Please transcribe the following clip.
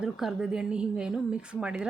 ಕರ್ದದ ಎಣ್ಣೆ ಹಿಂಗೆ ಏನು ಮಿಕ್ಸ್ ಮಾಡಿದ್ರೆ.